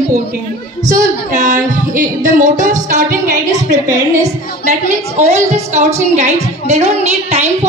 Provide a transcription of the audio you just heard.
Important. So the motto of Scout and Guide is preparedness. That means all the Scouts and Guides, they don't need time for